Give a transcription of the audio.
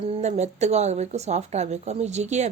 ಮೆತ್ತಗೂ ಆಗಬೇಕು, ಸಾಫ್ಟ್ ಆಗಬೇಕು, ಆಮೇಲೆ ಜಿಗಿ.